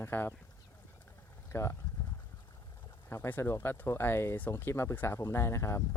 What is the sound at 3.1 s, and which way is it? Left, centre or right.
Speech, left.